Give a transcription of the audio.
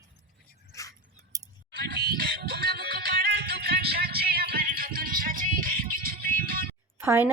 Final.